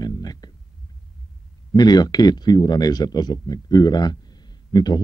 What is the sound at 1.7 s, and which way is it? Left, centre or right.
Speech, left.